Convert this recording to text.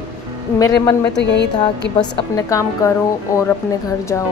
मेरे मन में तो यही था कि बस अपने काम करो और अपने घर जाओ।